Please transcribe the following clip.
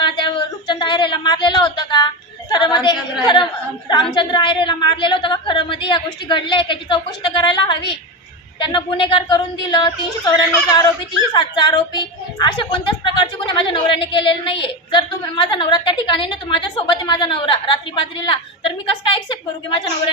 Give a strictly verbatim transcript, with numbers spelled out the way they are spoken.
त्या रूपचंद आयरेला मारलेलं होतं का खरं मध्ये? खरं रामचंद्र आयरेला मारलेलं होतं का? खरं मध्ये या गोष्टी घडल्या आहे, त्याची चौकशी तर करायला हवी. त्यांना गुन्हेगार करून दिलं. तीनशे चौऱ्याण्णवचा आरोपी, तीनशे सातचा आरोपी, अशा कोणत्याच प्रकारचे गुन्हे माझ्या नवऱ्याने केलेले नाहीये. जर तुम्ही माझा नवरा त्या ठिकाणी नाही, तो माझ्यासोबत आहे माझा नवरा रात्री पात्रीला, तर मी कसं काय एक्सेप्ट करू की माझ्या नवऱ्याने?